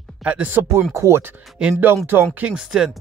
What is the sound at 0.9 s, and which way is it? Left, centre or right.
Speech, right.